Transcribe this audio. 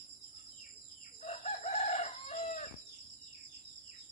(no speech)